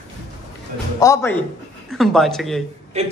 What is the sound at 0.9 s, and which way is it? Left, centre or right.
A man's voice, centre.